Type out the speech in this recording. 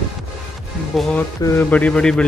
बहुत बड़ी बड़ी।